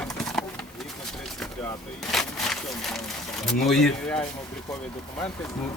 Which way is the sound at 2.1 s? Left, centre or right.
Centre.